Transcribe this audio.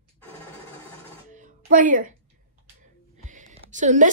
Right here. So the